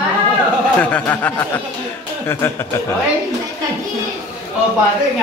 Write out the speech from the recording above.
Okay? O, pare.